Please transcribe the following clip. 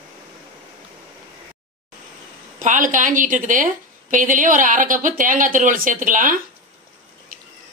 பால் காஞ்சிக்கிட்டு இருக்குது. இப்போ இதுலேயே ஒரு அரை கப்பு தேங்காய் திருவல் சேர்த்துக்கலாம்.